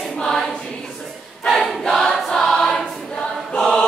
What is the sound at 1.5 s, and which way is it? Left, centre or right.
Choir, centre.